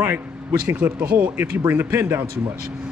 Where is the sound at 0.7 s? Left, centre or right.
Right.